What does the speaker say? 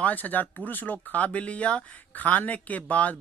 5000 पुरुष लोग खा भी लिया। खाने के बाद।